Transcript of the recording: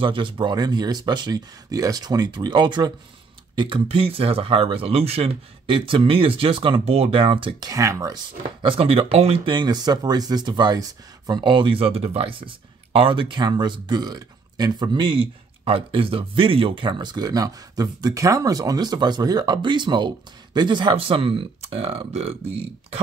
I just brought in here, especially the S23 Ultra. It competes, it has a high resolution. It, to me, is just going to boil down to cameras. That's going to be the only thing that separates this device from all these other devices. Are the cameras good? And for me, is the video cameras good? Now, the cameras on this device right here are beast mode. They just have some, the